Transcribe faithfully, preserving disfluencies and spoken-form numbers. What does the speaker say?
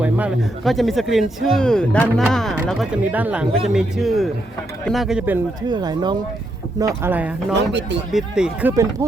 วยมากเลย ก็จะมีสกรีนชื่อด้านหน้า แล้วก็จะมีด้านหลังก็จะมีชื่อ หน้าก็จะเป็นชื่ออะไรน้อง น้องอะไรอะน้อง ปิติ บิติคือเป็นผู้